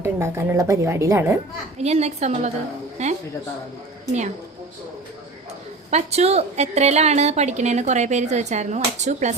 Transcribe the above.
ഉണ്ടാക്കാനുള്ള പരിപാടിയിലാണ്. ഇനി എന്നാ എക്സാം ഉള്ളത്? ഇനിയാ? അപ്പൊ അച്ചു എത്രയിലാണ് പഠിക്കണേന്ന് കുറേ പേര് ചോദിച്ചായിരുന്നു. അച്ചു പ്ലസ്